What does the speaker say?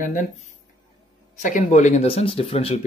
And then second bowling in the sense differential.